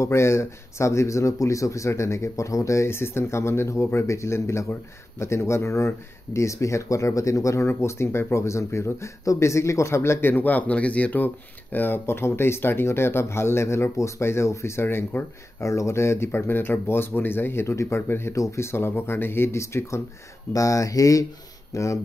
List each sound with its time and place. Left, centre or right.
0.0 s speech: left
10.3 s speech: left
15.6 s speech: left
18.3 s speech: left
19.6 s speech: left
20.5 s speech: left